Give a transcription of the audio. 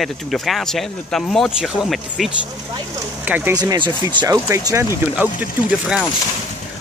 Met de Tour de France, hè, dan moet je gewoon met de fiets. Kijk, deze mensen fietsen ook, weet je wel. Die doen ook de Tour de France.